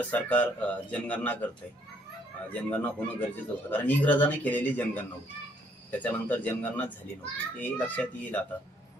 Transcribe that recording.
सरकार जनगणना करतंय. जनगणना होणं गरजेचं होतं, कारण इंग्रजांनी केलेली जनगणना होती, त्याच्यानंतर जनगणनाच झाली नव्हती. ते लक्षात येईल आता.